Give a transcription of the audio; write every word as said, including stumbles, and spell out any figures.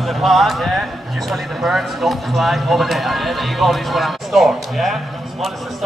The park, yeah. Usually the birds don't fly over there, yeah. The eagle is one stork, yeah. Smallest.